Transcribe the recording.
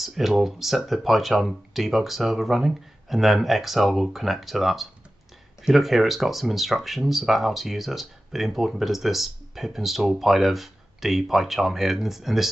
It'll set the PyCharm debug server running, and then xsel will connect to that. If you look here, it's got some instructions about how to use it, but the important bit is this pip install pydevd PyCharm here, and this